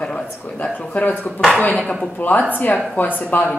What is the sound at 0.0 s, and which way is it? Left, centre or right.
A woman's voice, left.